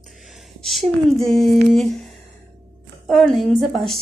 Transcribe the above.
Şimdi örneğimize başlayalım.